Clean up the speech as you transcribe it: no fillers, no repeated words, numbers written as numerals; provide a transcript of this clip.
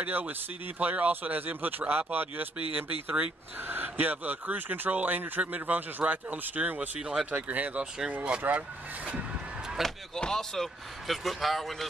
Radio with CD player. Also, it has inputs for iPod, USB, MP3. You have cruise control and your trip meter functions right there on the steering wheel, so you don't have to take your hands off the steering wheel while driving. This vehicle also has equipped power windows.